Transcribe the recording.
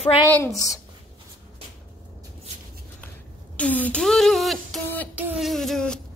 Friends.